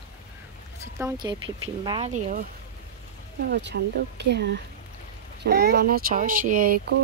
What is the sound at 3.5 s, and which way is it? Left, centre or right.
A child's voice, right.